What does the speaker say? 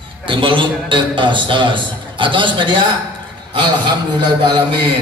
Kembali tos tos. Atos media. Alhamdulillah alamin.